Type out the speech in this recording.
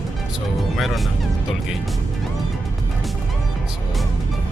So mayroon ng toll gate. So